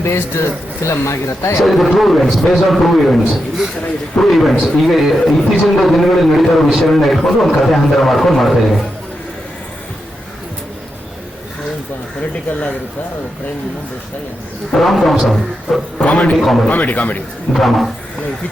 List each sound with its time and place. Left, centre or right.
0.0 s speech: left
1.6 s a man's voice: centre
14.7 s a man's voice: centre
16.0 s a man's voice: left
16.4 s a man's voice: centre
16.6 s a man's voice: left
17.5 s a man's voice: centre